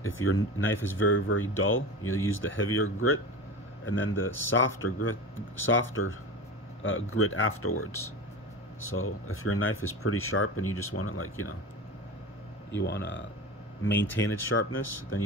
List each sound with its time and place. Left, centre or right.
0.0 s speech: left
12.7 s speech: left
13.9 s speech: centre
14.3 s speech: left